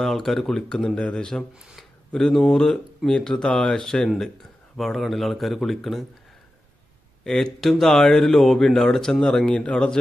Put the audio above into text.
ആൾക്കാർ കുളിക്കുന്നുണ്ട്. ഏകദേശം ഒരു 100 മീറ്റർ താഴ്ചയുണ്ട്. അപ്പോൾ അവിടെ കണ്ടില്ല ആൾക്കാർ കുളിക്കണ്. ഏറ്റവും താഴെ ഒരു ലോബി ഉണ്ട്. അവിടെ ചെന്ന് ഇറങ്ങിയിട്ട് അവിടെ.